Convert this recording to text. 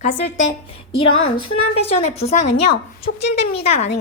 갔을 때 이런 순환 패션의 부상은요, 촉진됩니다라는.